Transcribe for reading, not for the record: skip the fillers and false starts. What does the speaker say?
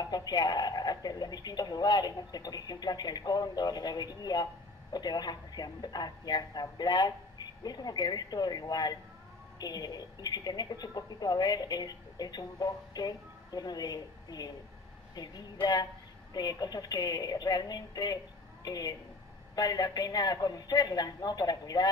Hacia los distintos lugares, no sé, por ejemplo, hacia el Cóndor, la Gavería, o te vas hacia San Blas, y es como que ves todo igual. Y si te metes un poquito a ver, es un bosque lleno de vida, de cosas que realmente vale la pena conocerlas, ¿no? Para cuidar.